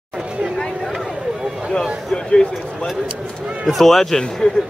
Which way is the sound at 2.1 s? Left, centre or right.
Left.